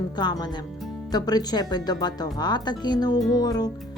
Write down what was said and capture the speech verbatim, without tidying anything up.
Каменем, то причепить до батога та кине угору.